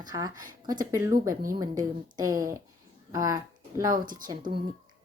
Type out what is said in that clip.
นะคะ ก็จะเป็นรูปแบบนี้เหมือนเดิม แต่ เราจะเขียนตรงนี้